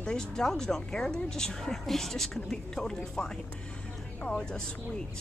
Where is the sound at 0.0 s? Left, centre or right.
Centre.